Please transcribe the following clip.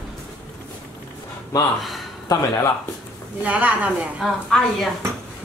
妈，大美来了。你来了，大美。嗯，阿姨。